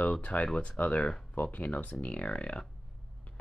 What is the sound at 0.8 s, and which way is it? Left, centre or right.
Speech, left.